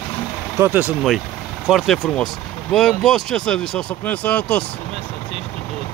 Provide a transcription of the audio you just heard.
Toate sunt noi. Foarte frumos. Bă, boss, ce să zic, o săptămână sănătos. Mulțumesc, să-ți iei și tu două.